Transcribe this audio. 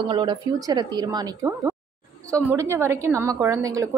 அவங்களோட ஃப்யூச்சரை தீர்மானிக்கும். ஸோ முடிஞ்ச வரைக்கும் நம்ம குழந்தைங்களுக்கும்.